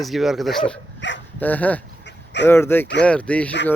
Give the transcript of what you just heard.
Gibi arkadaşlar. Ehe. Ördekler, değişik.